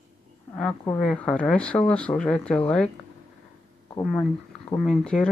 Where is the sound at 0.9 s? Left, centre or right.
Centre.